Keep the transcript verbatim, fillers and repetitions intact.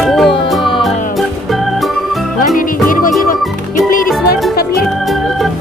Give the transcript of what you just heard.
Wow. One, here, here, here. You play this one. Come here.